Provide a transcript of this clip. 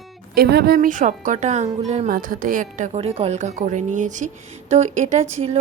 এভাবে আমি সবকটা আঙ্গুলের মাথাতেই একটা করে কলকা করে নিয়েছি। তো এটা ছিল।